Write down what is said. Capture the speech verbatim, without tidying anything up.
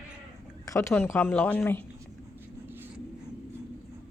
เขาทนความร้อนไหม